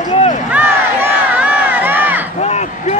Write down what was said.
하야하라!